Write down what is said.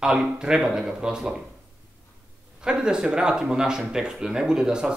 Ali treba da ga proslavimo. Hajde da se vratimo našem tekstu, da ne bude da sad